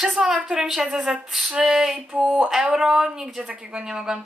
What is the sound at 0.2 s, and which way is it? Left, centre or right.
Speech, centre.